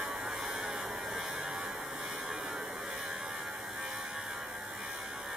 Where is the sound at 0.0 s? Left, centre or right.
Centre.